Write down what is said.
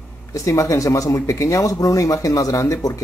Esta imagen se me hace muy pequeña. Vamos a poner una imagen más grande porque